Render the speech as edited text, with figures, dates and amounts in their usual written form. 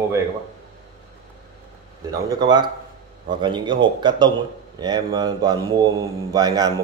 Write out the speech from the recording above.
Mua về các bác để đóng cho các bác, hoặc là những cái hộp cát tông ấy, em toàn mua vài ngàn một.